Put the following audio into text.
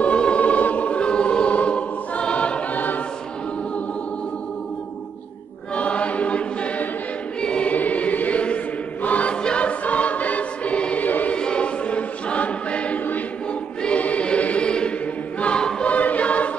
Lucru s-a născut. Raiul cel deplin, azi iar s-a deschis, șarpelui cumplit, capul i-a.